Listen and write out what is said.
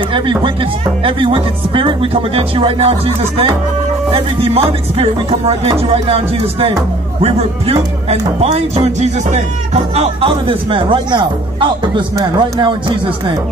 Every wicked spirit, we come against you right now in Jesus' name. Every demonic spirit, we come against you right now in Jesus' name. We rebuke and bind you in Jesus' name. Come out, out of this man right now. Out of this man right now in Jesus' name.